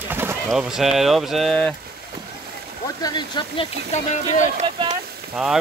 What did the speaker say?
Dobře, dobře. Pojď tady, čapně, kamera, běž. Tak.